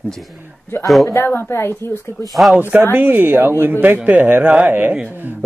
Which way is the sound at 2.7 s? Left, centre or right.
Right.